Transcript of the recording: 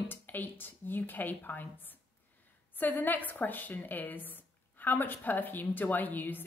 8 UK pints. So the next question is, how much perfume do I use